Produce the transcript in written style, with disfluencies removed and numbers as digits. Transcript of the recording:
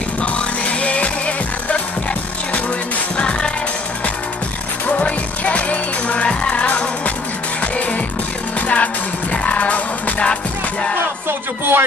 Morning, I look at you and smile. Boy, you came around and you knocked me down, knocked me down. Soulja Boy.